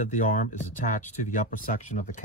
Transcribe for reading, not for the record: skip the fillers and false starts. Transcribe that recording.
The arm is attached to the upper section of the